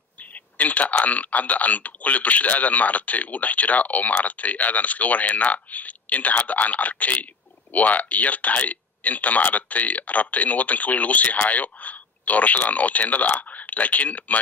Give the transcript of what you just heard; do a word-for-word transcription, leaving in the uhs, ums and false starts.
Inta aan hadda aan kulle bulshada aadaan maaragtay ugu dhex jiraa oo maaragtay aadaan iskaga warhaynaa, inta hadda aan arkay waa yar tahay inta maaragtay rabta in waddanka weli lagu sii haayo doorashadan oo teendhada ah, laakiin.